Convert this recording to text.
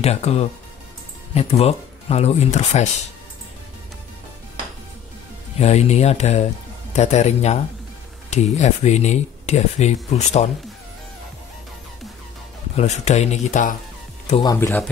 Pindah ke network, lalu interface. Ya, ini ada tetheringnya di FW ini, di FW Bullstone. Kalau sudah ini kita tuh ambil HP.